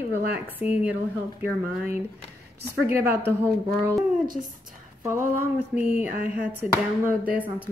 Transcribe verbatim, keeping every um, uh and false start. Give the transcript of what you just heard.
Relaxing, it'll help your mind. Just forget about the whole world. Just follow along with me. I had to download this onto